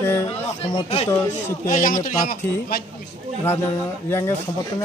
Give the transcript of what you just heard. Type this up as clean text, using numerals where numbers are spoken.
সমর্থিত সিপিআইএম প্রার্থী রাজেন্দ্র রিয়াংয়ের সমর্থনে।